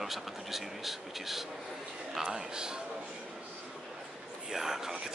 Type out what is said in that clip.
87 series, which is nice. Ya, kalau kita